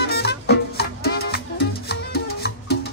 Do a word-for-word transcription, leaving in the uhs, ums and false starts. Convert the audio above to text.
(no speech)